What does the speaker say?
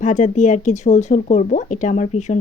ভাজা দিয়ে আর কি ঝোল ঝোল করব, এটা আমার ভীষণ।